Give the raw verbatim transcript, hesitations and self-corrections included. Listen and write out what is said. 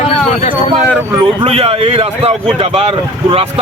পঞ্চাশ টনের লোড লইয়া এই রাস্তা যাবার রাস্তা।